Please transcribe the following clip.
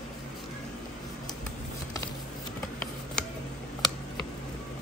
(no speech)